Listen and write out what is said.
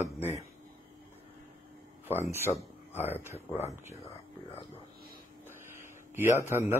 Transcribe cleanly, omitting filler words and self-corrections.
ने, फनसब आयत है कुरान की, अगर आपको याद हो, किया था।